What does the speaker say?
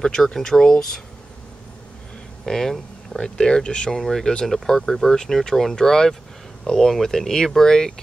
Temperature controls, and right there just showing where it goes into park, reverse, neutral, and drive, along with an e-brake.